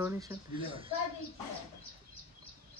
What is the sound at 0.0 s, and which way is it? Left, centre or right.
Speech, centre.